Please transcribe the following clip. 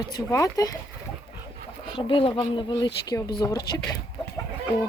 Працювати. Зробила вам невеличкий обзорчик. О,